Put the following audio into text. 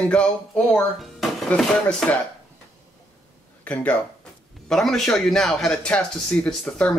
Go, or the thermostat can go. But I'm going to show you now how to test to see if it's the thermostat.